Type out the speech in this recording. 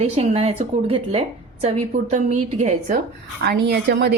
शेंगदाण्याचं कूट घेतलंय, चवीपुरतं मीठ घ्यायचं आणि याच्यामध्ये.